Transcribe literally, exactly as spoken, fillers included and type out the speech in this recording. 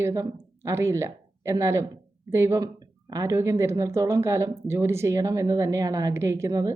ജീവിതം അറിയില്ല. എന്നാലും ദൈവം ആരോഗ്യം തരുന്നിടത്തോളം കാലം ജോലി ചെയ്യണം എന്ന് തന്നെയാണ് ആഗ്രഹിക്കുന്നത്.